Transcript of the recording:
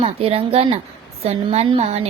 તિરંગાના સન્માનમાં અને.